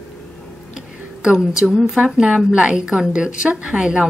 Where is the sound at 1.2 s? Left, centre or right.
Centre.